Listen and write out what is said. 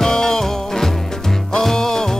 Oh, oh.